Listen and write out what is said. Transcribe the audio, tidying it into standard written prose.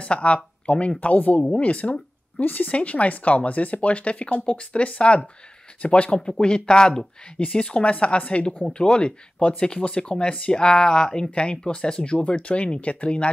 A aumentar o volume, você não se sente mais calmo. Às vezes você pode até ficar um pouco estressado, você pode ficar um pouco irritado. E se isso começa a sair do controle, pode ser que você comece a entrar em processo de overtraining, que é treinar